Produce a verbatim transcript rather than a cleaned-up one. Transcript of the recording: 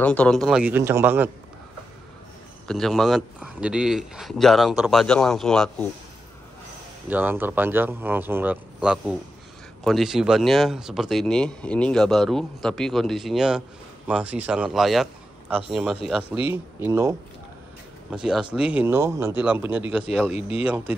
Sekarang Tronton lagi kencang banget, kencang banget. Jadi jarang terpajang langsung laku, jarang terpanjang langsung laku. Kondisi bannya seperti ini, ini nggak baru tapi kondisinya masih sangat layak. Aslinya masih asli Hino, masih asli Hino. Nanti lampunya dikasih L E D yang